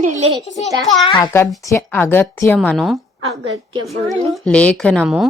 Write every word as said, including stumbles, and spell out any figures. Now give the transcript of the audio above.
లేచుట అగత్య అగత్యమను అగత్యమును లేఖనము.